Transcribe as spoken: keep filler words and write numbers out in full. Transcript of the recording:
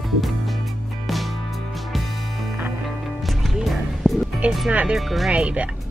Here. It's not, they're gray, but